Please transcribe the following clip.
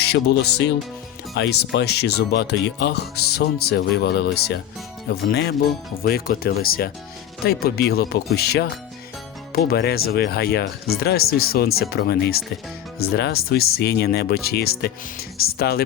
Що було сил, а із пащі зубатої ах, сонце вивалилося, в небо викотилося, та й побігло по кущах, по березових гаях. Здрастуй, сонце променисте, здрастуй, синє небо чисте. Стали.